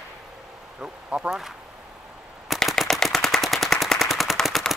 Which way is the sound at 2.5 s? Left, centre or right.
Centre.